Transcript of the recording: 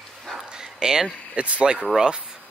And it's like rough.